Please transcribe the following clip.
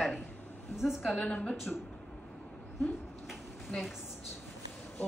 This is color number 2. Next.